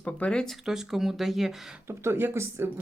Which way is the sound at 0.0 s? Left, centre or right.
Centre.